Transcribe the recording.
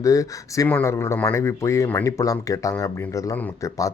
சீமான் அவர்களோட மனைவி போய் மன்னிப்பெல்லாம் கேட்டாங்க அப்படின்றதெல்லாம் நமக்கு பார்த்து.